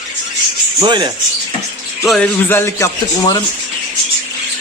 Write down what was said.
Böyle. Böyle bir güzellik yaptık. Umarım.